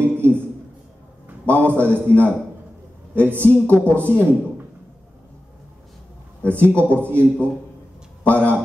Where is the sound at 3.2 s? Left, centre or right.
Right.